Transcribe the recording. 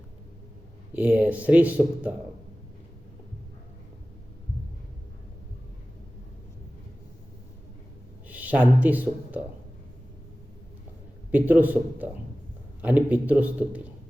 श्रीसुक्त, शांतिसुक्त, पितृसूक्त आणि पितृस्तुती.